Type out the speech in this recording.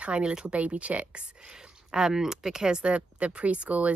Tiny little baby chicks, because the preschool